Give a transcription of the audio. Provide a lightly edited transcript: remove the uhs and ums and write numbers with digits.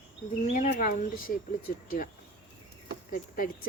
ഇതിങ്ങനെ റൗണ്ട് ഷേപ്പിൽ ചുറ്റുക, തടിച്ച്.